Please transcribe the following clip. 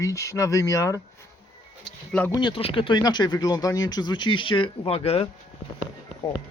Na wymiar. W Lagunie troszkę to inaczej wygląda, nie wiem, czy zwróciliście uwagę. O.